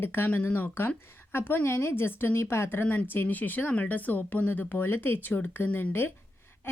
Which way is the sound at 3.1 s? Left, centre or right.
Left.